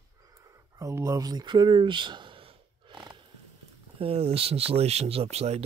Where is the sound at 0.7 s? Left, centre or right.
Right.